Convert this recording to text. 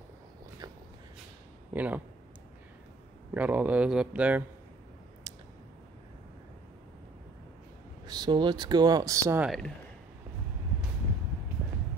You know, got all those up there. So let's go outside.